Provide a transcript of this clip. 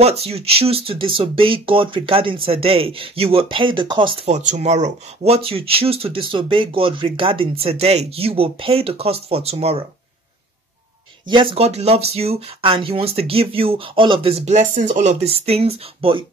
What you choose to disobey God regarding today, you will pay the cost for tomorrow. What you choose to disobey God regarding today, you will pay the cost for tomorrow. Yes, God loves you and He wants to give you all of these blessings, all of these things, but